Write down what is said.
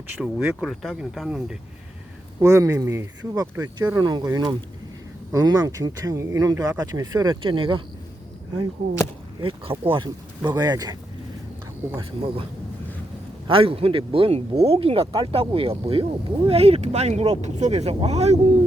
위에 거를 따기는 땄는데, 워미미 수박도 쩔어놓은 거 이놈 엉망진창이. 이놈도 아까쯤에 썰었지 내가. 아이고, 갖고 와서 먹어야지. 갖고 가서 먹어. 아이고, 근데 뭔 목인가 깔따구야 뭐요? 뭐 왜 이렇게 많이 물어 불속에서. 아이고.